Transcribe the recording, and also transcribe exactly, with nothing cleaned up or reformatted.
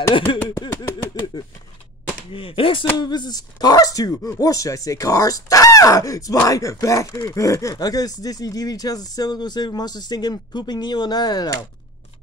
Next up is Cars two, or should I say Cars? Ah! Spy back. Okay, so Disney D V D two thousand seven, go save Monster Stinking Pooping Nemo. No, no, no.